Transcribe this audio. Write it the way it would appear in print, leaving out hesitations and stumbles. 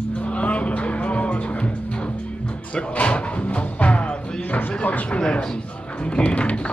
Dobra, chodź. Tak? Opa, to już Chodź leci. Dzięki.